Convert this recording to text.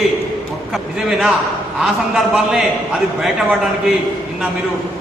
ఒక్క నిజమేనా? ఆ సందర్భాలనే అది బయటపడడానికి నిన్న మీరు.